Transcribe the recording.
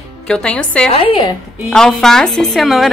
Que eu tenho cerco. Aí, alface e cenoura.